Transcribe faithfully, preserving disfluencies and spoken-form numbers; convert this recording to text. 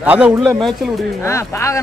அதை உள்ள மேய்ச்சல் விடுவீங்களா?